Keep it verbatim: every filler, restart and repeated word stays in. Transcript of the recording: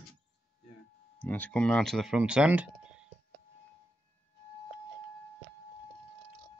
Let's come round to the front end.